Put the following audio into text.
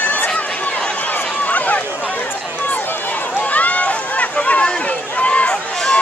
Same thing. Conference eggs.